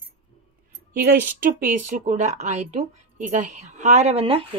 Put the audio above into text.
ಈಗ ಇಷ್ಟು ಪೀಸು ಕೂಡ ಆಯಿತು. ಈಗ ಹಾರವನ್ನು.